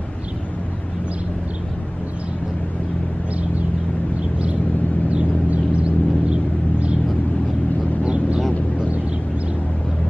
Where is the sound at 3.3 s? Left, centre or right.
Right.